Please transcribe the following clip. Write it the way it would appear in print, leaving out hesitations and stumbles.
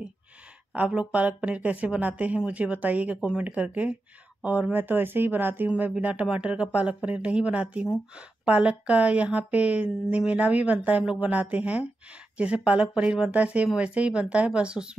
आप लोग पालक पनीर कैसे बनाते हैं मुझे बताइएगा कमेंट करके। और मैं तो ऐसे ही बनाती हूँ, मैं बिना टमाटर का पालक पनीर नहीं बनाती हूँ। पालक का यहाँ पे निमेना भी बनता है, हम लोग बनाते हैं, जैसे पालक पनीर बनता है सेम वैसे ही बनता है, बस उस।